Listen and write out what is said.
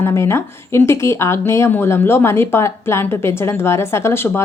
ఇంటికి ఆగ్నేయ మూలంలో మనీ ప్లాంట్ పెంచడం ద్వారా సకల శుభాలు.